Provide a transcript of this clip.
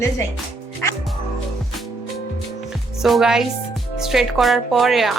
যাই। So guys, straight করার পর।